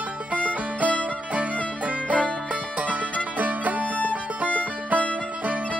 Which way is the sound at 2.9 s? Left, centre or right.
Right.